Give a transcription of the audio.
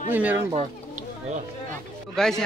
उही मेरो पनि भयो। गाइस।